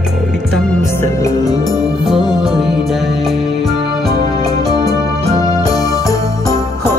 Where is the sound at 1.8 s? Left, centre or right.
Centre.